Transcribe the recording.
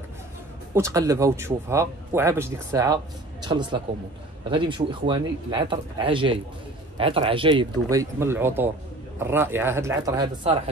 وتقلبها وتشوفها، وعا باش ديك الساعة تخلص la commande. غادي نمشيو اخواني العطر عجايب، عطر عجايب دبي من العطور الرائعة. هذا العطر هذا الصراحة.